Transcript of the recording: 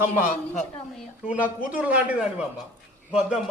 అమ్మా, నువ్వు నా కూతురు లాంటి దానివమ్మా, వద్దమ్మా.